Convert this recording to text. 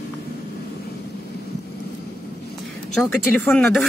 Жалко, телефон надо.